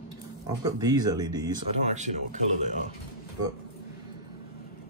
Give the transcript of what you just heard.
I've got these LEDs. I don't actually know what colour they are, but